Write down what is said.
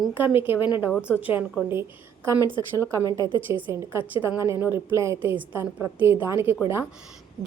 ఇంకా మీకు ఏవైనా డౌట్స్ వచ్చాయనుకోండి, కామెంట్ సెక్షన్లో కమెంట్ అయితే చేసేయండి. ఖచ్చితంగా నేను రిప్లై అయితే ఇస్తాను ప్రతి దానికి కూడా.